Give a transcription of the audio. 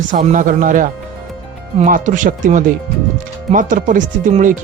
सामना करणाऱ्या मातृशक्तीमध्ये. मात्र परिस्थितीमुळे.